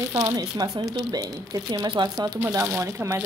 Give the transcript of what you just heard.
Falando isso, maçãs do Bene. Porque tem umas lá que são a Turma da Mônica, mas